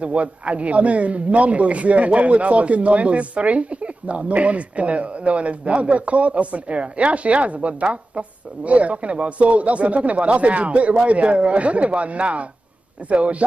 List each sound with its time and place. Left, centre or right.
0.0 s a man's voice: right